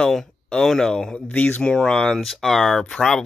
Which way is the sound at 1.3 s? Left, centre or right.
Left.